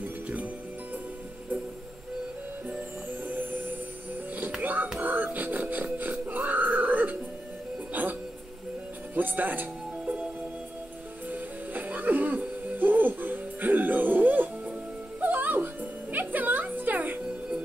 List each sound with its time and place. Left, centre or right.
0.0 s music: right
3.3 s music: right
11.2 s music: right